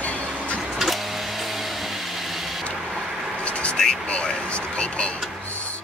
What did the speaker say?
It's the state boys, the popos.